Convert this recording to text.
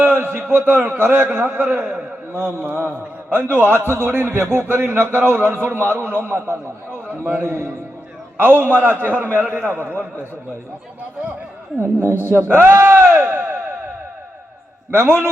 સિકોતર કરે કે ન કરે? મામા. અને જો હાથ જોડીને ભેગું કરીને ન કરાવું રણછોડ, મારું નામ માતા નહીં. મળી. આવું મારા ચેહર મેલડીના ભગવાન કહેશે ભાઈ. મહેમાન.